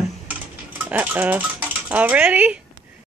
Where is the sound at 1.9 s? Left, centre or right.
Right.